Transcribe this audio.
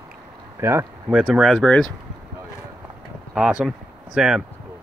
Yeah, we had some raspberries. Oh yeah. Awesome. Sam.